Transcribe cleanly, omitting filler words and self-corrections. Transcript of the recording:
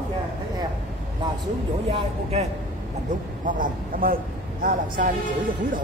Thấy hẹp là sướng vỗ vai, ok, làm đúng, ngon lành, cảm ơn. Làm sai nó chửi cho thúi đầu.